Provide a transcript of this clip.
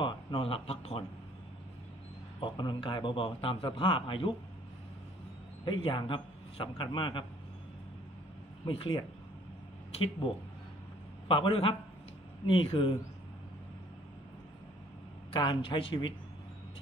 นอนหลับพักผ่อน ออกกำลังกายเบาๆตามสภาพอายุ และอีกอย่างครับสำคัญมากครับ ไม่เครียด คิดบวก ฝากไว้ด้วยครับ นี่คือ การใช้ชีวิต